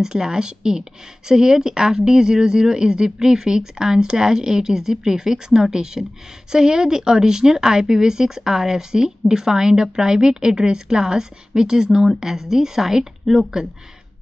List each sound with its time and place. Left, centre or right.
0.0 s speech: centre